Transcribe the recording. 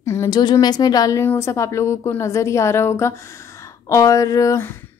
जो जो मैं इसमें डाल रही हूँ वो सब आप लोगों को नज़र ही आ रहा होगा। और।